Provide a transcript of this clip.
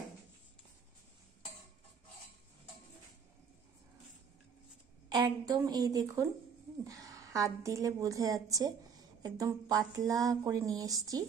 একদম এই দেখুন, হাত দিলে বোঝা যাচ্ছে একদম পাতলা করে নিয়ে এসেছি।